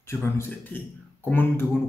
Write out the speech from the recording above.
Dieu va nous aider. Comment nous devons nous